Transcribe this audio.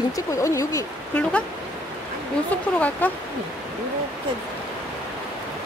지금 찍고, 언니 여기 글로 가? 요 숲으로 갈까? 이렇게.